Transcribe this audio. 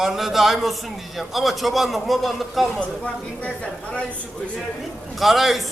Varlığı daim olsun diyeceğim. Ama çobanlık mobanlık kalmadı. Çoban bilmezler. Kara Yusuf desin. Kara Yusuf.